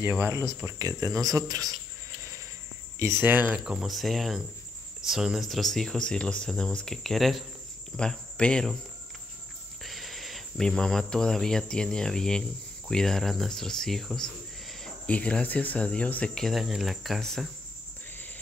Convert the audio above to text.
Llevarlos porque es de nosotros. Y sean como sean, son nuestros hijos y los tenemos que querer, va. Pero mi mamá todavía tiene a bien cuidar a nuestros hijos y gracias a Dios se quedan en la casa.